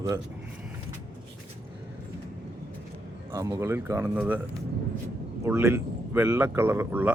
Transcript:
ആ മുകളിൽ കാണുന്നത് ഉള്ളിൽ വെള്ള കളർ ഉള്ള.